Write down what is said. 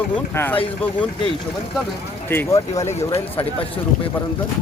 बघून, साईज बघून, ते हिशोबाने चालू आहे. गुवाहाटीवाले घेऊन राहील 550 रुपयेपर्यंत.